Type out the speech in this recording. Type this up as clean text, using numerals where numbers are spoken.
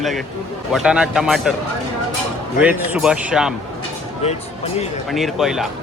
लगे. वटाणा टमाटर, व्हेज सुबह शाम, व्हेज पनीर, पनीर कोयला.